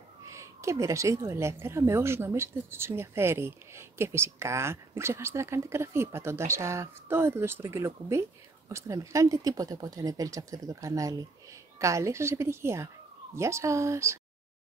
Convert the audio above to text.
Και μοιραστείτε το ελεύθερα με όσους νομίζετε ότι τους ενδιαφέρει. Και φυσικά μην ξεχάσετε να κάνετε εγγραφή πατώντας αυτό εδώ το στρογγυλό κουμπί, ώστε να μην χάνετε τίποτα από ό,τι ανεβαίνει σε αυτό εδώ το κανάλι. Καλή σας επιτυχία! Γεια σας!